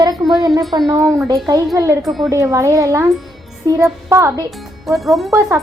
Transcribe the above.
திறக்கும்போது என்ன பண்ணும், உன்னுடைய கைகளில் இருக்கக்கூடிய வளையலெல்லாம் சிறப்பாக அப்படியே ரொம்ப.